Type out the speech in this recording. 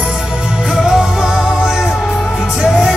Come on in and take.